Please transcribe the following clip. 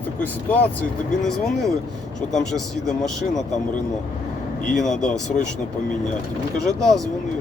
Такої ситуації, тобі не дзвонили, що там зараз їде машина, там Рено, її треба срочно поміняти? Він каже: "Да, дзвонили".